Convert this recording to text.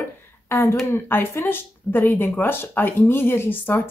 And when I finished the Reading Rush, I immediately started.